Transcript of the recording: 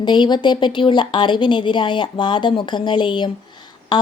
ദൈവത്തെപ്പറ്റിയുള്ള അറിവിനെതിരായ വാദമുഖങ്ങളെയും.